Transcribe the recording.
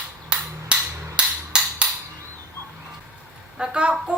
แล้วก็กุ